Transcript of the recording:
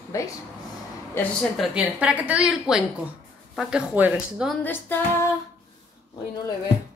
¿Veis? Y así se entretiene. Espera que te doy el cuenco, para que juegues. ¿Dónde está? Ay, no le veo.